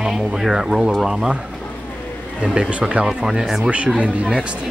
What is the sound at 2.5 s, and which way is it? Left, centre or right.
Speech, right.